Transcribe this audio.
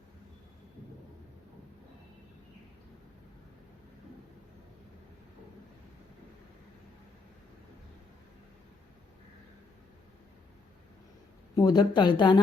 Modak तळताना.